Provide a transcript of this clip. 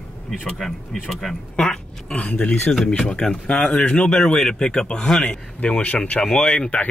Michoacán, Michoacán. Delicias de Michoacán. There's no better way to pick up a honey than with some chamoy,